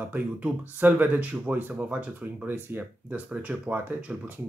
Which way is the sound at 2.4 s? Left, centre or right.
Right.